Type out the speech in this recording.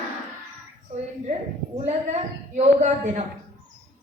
So இன்று உலக யோகா தினம்.